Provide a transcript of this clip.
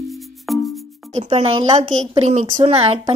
இப்போ நான் எல்லா கேக் ப்ரீமிக்ஸும் நான் ஆட்